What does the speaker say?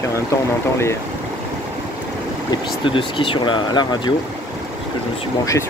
Et en même temps, on entend les pistes de ski sur la radio, parce que je me suis branché sur